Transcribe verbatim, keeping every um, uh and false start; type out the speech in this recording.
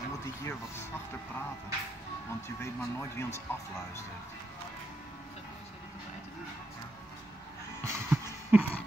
We moeten hier wat zachter praten, want je weet maar nooit wie ons afluistert.